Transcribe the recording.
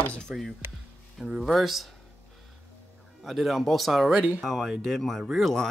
This is for you. In reverse, I did it on both sides already. How I did my rear line.